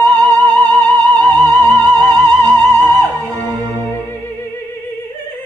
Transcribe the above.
(no speech)